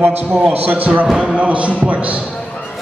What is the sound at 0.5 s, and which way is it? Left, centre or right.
Speech, right.